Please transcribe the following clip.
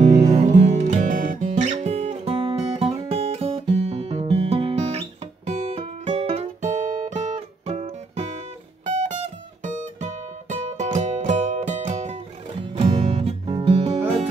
(no speech)